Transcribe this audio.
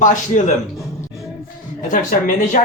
Başlayalım. Evet arkadaşlar, menajer.